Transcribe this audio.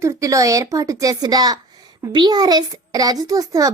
తుర్తిలో ఏర్పాటు చేసిన బీఆర్ఎస్ రజతోత్సవ.